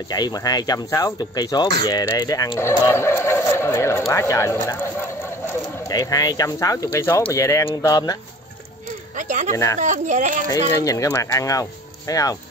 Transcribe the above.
Chạy mà 260 cây số mà về đây để ăn con tôm đó, có nghĩa là quá trời luôn đó. Chạy 260 cây số mà về đây ăn con tôm đó. Ở chả nó tôm về đây ăn. Thấy nhìn cái mặt ăn không? Thấy không?